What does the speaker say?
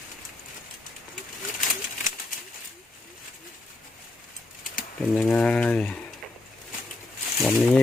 เป็นยังไง วันนี้